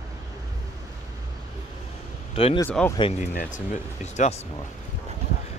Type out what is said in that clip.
Drin ist auch Handynetz. Ist das nur?